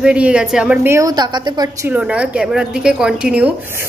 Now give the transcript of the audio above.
বেরিয়ে গেছে। আমার মেয়েও তাকাতে পারছিল না ক্যামেরার দিকে কন্টিনিউ।